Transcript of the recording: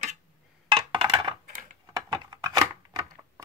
(no speech)